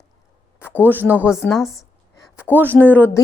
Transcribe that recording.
В кожного з нас, в кожної родини.